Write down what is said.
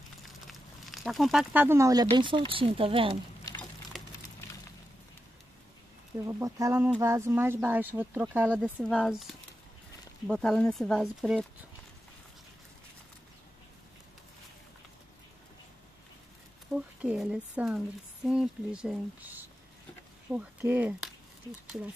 Tá compactado não, ele é bem soltinho, tá vendo? Eu vou botar ela num vaso mais baixo, vou trocar ela desse vaso. Vou botar ela nesse vaso preto. Por quê, Alessandra? Simples, gente. Porque... Deixa eu tirar.